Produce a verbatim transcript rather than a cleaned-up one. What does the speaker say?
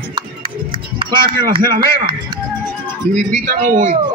Para que la se la beban. Si me invitan, no voy.